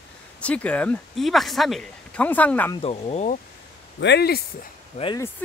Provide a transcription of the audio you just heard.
지금 2박 3일 경상남도 웰리스.